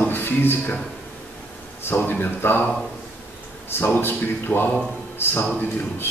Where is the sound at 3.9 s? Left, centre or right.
Left.